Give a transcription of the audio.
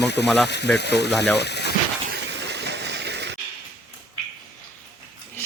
मग तुम्हाला भेटतो झाल्यावर.